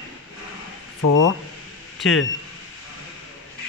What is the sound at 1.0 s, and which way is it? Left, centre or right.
Speech, left.